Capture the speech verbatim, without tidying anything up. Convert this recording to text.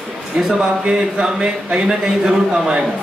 ये सब आपके एग्जाम में कहीं ना कहीं जरूर काम आएगा।